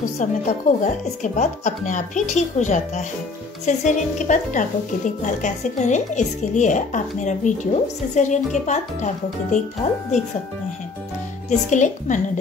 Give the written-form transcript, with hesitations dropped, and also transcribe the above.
कुछ समय तक होगा, इसके बाद अपने आप ही ठीक हो जाता है। सिजेरियन के बाद टांकों की देखभाल कैसे करें, इसके लिए आप मेरा वीडियो सिजेरियन के बाद टांकों की देखभाल देख सकते हैं, जिसके लिंक मैंने